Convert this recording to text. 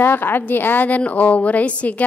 Cabdi Aadan oo waraysi.